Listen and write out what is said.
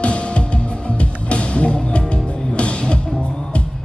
我们没有想过。